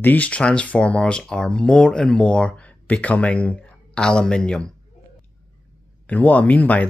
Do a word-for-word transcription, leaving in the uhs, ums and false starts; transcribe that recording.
These transformers are more and more becoming aluminium. And what I mean by